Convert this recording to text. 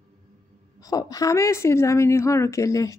خب همه سیب زمینی ها رو که له.